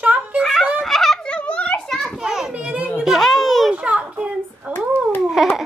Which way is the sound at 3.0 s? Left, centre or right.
Centre.